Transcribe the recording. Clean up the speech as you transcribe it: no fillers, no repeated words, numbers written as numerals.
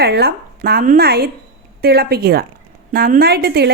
വെള്ളം നന്നായി തിളപ്പിക്കുക. നന്നായിട്ട്.